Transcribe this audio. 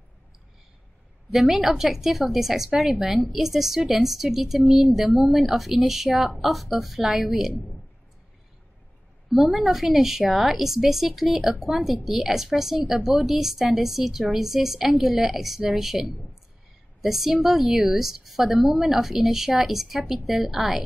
The main objective of this experiment is the students to determine the moment of inertia of a flywheel. Moment of inertia is basically a quantity expressing a body's tendency to resist angular acceleration. The symbol used for the moment of inertia is capital I.